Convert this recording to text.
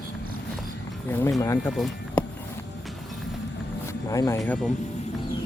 ยังไม่หมานครับผม หมายใหม่ครับผม